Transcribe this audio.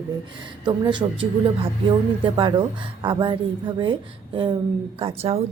তোমরা সবজিগুলো ভাপিয়েও নিতে পারো, আবার এইভাবে কাঁচাও।